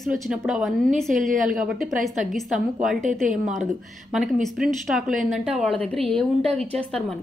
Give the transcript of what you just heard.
వచ్చినప్పుడు అవన్నీ సేల్ చేయాలి కాబట్టి ప్రైస్ తగ్గిస్తాము, క్వాలిటీ అయితే ఏం మారదు. మనకి మిస్ప్రింట్ స్టాక్లో ఏంటంటే వాళ్ళ దగ్గర ఏ ఉంటే అవి ఇచ్చేస్తారు మనకి.